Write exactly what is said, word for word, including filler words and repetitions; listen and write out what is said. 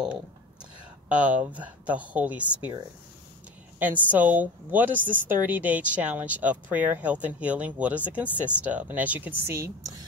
Of the Holy Spirit. And so what is this thirty-day challenge of prayer, health, and healing? What does it consist of? And as you can see,